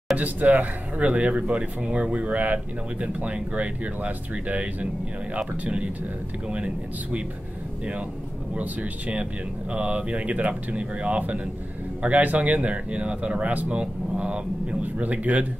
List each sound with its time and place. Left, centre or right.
0.2 s speech: right
8.5 s speech: right